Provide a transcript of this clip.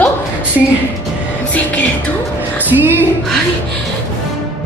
Sí. ¿Un secreto? Sí. Ay.